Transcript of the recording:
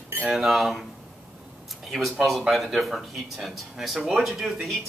And he was puzzled by the different heat tint. And I said, what would you do if the heat